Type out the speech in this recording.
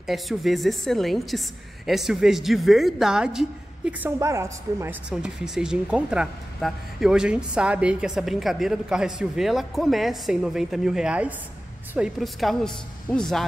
SUVs excelentes, SUVs de verdade e que são baratos, por mais que são difíceis de encontrar, tá? E hoje a gente sabe aí que essa brincadeira do carro SUV, ela começa em 90 mil reais, isso aí para os carros usados.